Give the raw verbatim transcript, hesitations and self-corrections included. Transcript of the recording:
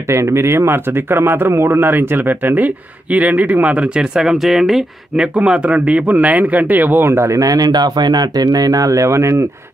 పెట్టేయండి, మీరు ఏం మార్చదు. ఇక్కడ మాత్రం మూడున్నర ఇంచులు పెట్టండి. ఈ రెండింటికి మాత్రం చెరిసగం చేయండి. నెక్ మాత్రం డీప్ నైన్ కంటే ఎబో ఉండాలి. Nine and half అయినా, టెన్ అయినా, లెవెన్ అండ్.